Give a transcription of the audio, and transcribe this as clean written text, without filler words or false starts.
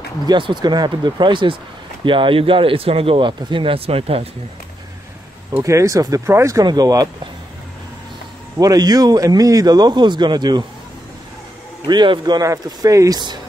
Guess what's going to happen to the prices? Yeah, you got it. It's going to go up. I think that's my path here. Okay, so if the price is going to go up, what are you and me, the locals, going to do? We are going to have to face